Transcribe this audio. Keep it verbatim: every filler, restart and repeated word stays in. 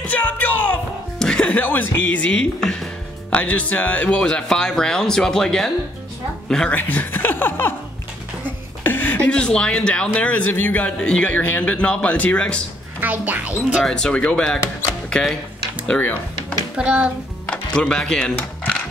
Chopped off! That was easy. I just, uh, what was that, five rounds? You wanna play again? Sure. All right. You just lying down there as if you got you got your hand bitten off by the T-Rex? I died. All right, so we go back, okay? There we go. Put on. Put them back in.